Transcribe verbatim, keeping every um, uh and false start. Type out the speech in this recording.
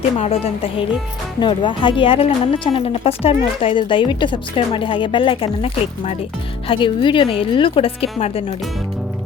ಮಾಡೋದಂತ ಹೇಳಿ ನೋಡುವ. ಹಾಗೆ ಯಾರೆಲ್ಲ ನನ್ನ ಚಾನಲನ್ನು ಫಸ್ಟ್ ಟೈಮ್ ನೋಡ್ತಾ ಇದ್ದರೆ ದಯವಿಟ್ಟು ಸಬ್ಸ್ಕ್ರೈಬ್ ಮಾಡಿ, ಹಾಗೆ ಬೆಲ್ ಐಕನನ್ನು ಕ್ಲಿಕ್ ಮಾಡಿ, ಹಾಗೆ ವಿಡಿಯೋನ ಎಲ್ಲೂ ಕೂಡ ಸ್ಕಿಪ್ ಮಾಡದೆ ನೋಡಿ.